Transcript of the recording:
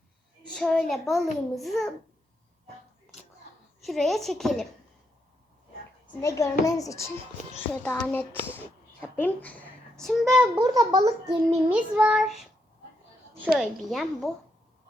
Şöyle balığımızı şuraya çekelim. Siz de görmeniz için şöyle daha net yapayım. Şimdi burada balık yemimiz var. Şöyle bir yem bu.